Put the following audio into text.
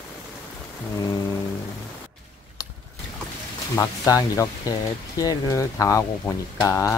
막상 이렇게 피해를 당하고 보니까.